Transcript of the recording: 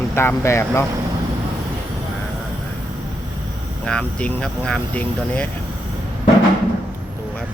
ตามแบบเนาะ งามจริงครับ งามจริงตัวนี้ ดูครับ